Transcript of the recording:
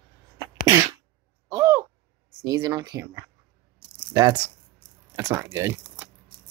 Oh! Sneezing on camera. That's not good.